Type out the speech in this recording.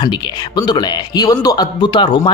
ಖಂಡಿಗೆ. ಬಂಧುಗಳೇ, ಈ ಒಂದು ಅದ್ಭುತ.